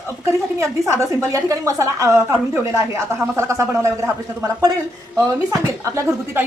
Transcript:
करीसाठी मी अगदी साधा सिंपल या ठिकाणी मसाला काढून ठेवलेला आहे. आता हा मसाला कसा बनवला वगैरे हा प्रश्न तुम्हाला पडेल. मी सांगेल आपल्या घरगुती.